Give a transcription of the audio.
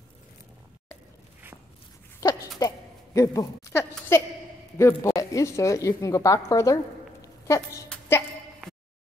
Catch, stay. Good boy. Catch, sit. Good boy. Get used to it. You can go back further. Catch, stay.